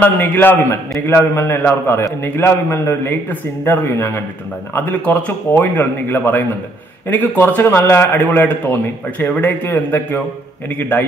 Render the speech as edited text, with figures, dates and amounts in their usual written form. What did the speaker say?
നിഖില വിമൽ, നിഖില വിമലിനെ എല്ലാവർക്കും അറിയാം. നിഖില വിമലിന്റെ ഒരു ലേറ്റസ്റ്റ് ഇന്റർവ്യൂ ഞാൻ കണ്ടിട്ടുണ്ടായിരുന്നു. അതിൽ കുറച്ച് പോയിന്റുകൾ നിഖില പറയുന്നുണ്ട്. എനിക്ക് കുറച്ചൊക്കെ നല്ല അടിപൊളിയായിട്ട് തോന്നി. പക്ഷെ എവിടേക്ക് എന്തൊക്കെയോ എനിക്ക്.